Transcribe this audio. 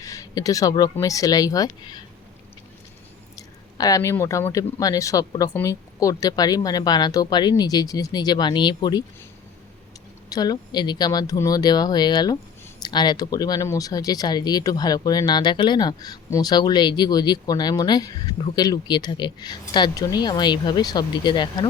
এতে সব রকমের সেলাই হয়। আর আমি মোটামুটি মানে সব রকমই করতে পারি, মানে বানাতেও পারি, নিজের জিনিস নিজে বানিয়ে পরি। চলো এদিকে আমার ধুনো দেওয়া হয়ে গেল। আর এত পরিমাণে মশা হচ্ছে চারিদিকে, একটু ভালো করে না দেখালে না মশাগুলো এইদিক ওইদিক কোনায় মনে ঢুকে লুকিয়ে থাকে, তার জন্যই আমার এইভাবে সব দিকে দেখানো।